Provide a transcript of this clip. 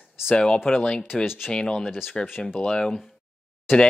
So I'll put a link to his channel in the description below. Today